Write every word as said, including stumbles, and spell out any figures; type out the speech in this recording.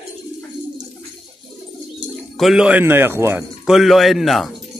كله إلنا يا اخوان، كله إلنا.